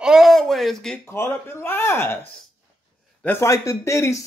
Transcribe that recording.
Always get caught up in lies. That's like the Diddy.